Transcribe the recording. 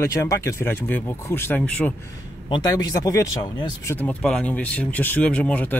Leciałem baki otwierać, mówię, bo kurczę, tak już on tak jakby się zapowietrzał, nie? Przy tym odpalaniu, mówię, się ucieszyłem, że może to